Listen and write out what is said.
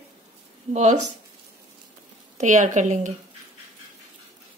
Balls तैयार कर लेंगे।